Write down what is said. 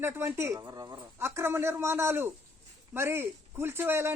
అక్రమ నిర్మాణాలు మరి కూల్చివేయాలని.